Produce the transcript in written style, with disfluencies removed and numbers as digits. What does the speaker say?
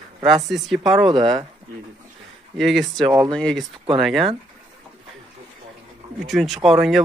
Rossiyskiy paroda. Egizchi, oldin egiz tuqqan ekan. 3-qoringa.